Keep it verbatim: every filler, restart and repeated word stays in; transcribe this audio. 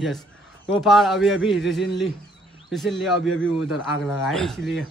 Yes, वो पहाड़ अभी अभी रिसेंटली रिसेंटली अभी अभी उधर आग लगा है, इसलिए।